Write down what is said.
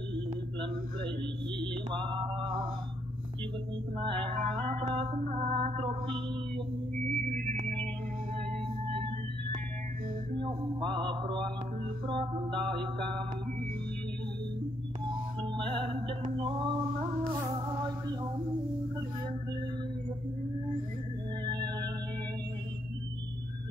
ក្លិនស្រីជីវ៉ា ជីវិតស្នេហាប្រាថ្នាគ្រប់ជាតិ ខ្ញុំបើព្រាត់គឺព្រាត់ដោយកម្ម មិនមែនចិត្តងណាយខ្ញុំឃ្លៀងឃ្លាត។